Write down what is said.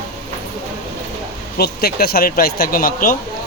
প্রত্যেকটা শাড়ির প্রাইস থাকবে মাত্র